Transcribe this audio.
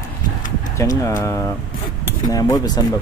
អញ្ចឹងណាមួយបើសិនបើ